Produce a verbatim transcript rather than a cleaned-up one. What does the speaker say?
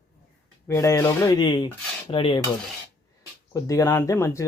వేడయ్యే లోపల ఇది రెడీ అయిపోతుంది. కొద్దిగా నానితే మంచిగా.